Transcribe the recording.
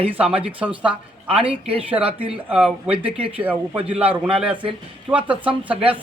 ही सामाजिक संस्था आणि केज शहरातील वैद्यकीय उपजिल्हा रुग्णालय असेल किंवा तत्सम सगळ्या.